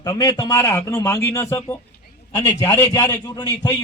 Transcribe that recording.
તમે તમારા હકનું માંગી ન શકો? અને જ્યારે જ્યારે ચૂંટણી થઈ.